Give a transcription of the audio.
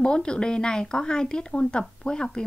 Bốn chủ đề này có hai tiết ôn tập cuối học kỳ.